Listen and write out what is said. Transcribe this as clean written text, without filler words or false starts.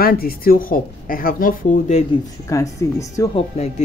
Band is still up. I have not folded it. You can see it's still up like this.